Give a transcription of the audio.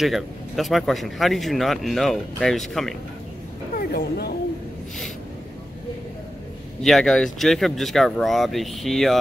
Jacob, that's my question. How did you not know that he was coming? I don't know. Yeah, guys, Jacob just got robbed. He